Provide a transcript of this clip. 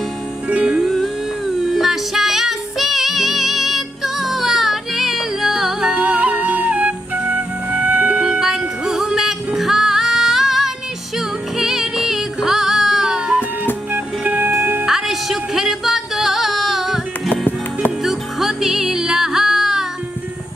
আশায় আছি তোমারে লই, বান্ধুম একখান সুখেরই ঘর, আর সুখের বদল দুঃখ দিলা।